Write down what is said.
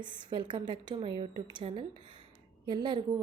Welcome back to my YouTube channel. ಎಲ್ಲರಿಗೂ.